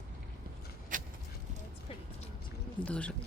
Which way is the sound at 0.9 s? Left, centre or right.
Right.